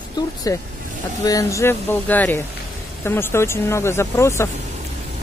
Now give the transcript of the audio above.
В Турции, от ВНЖ в Болгарии. Потому что очень много запросов.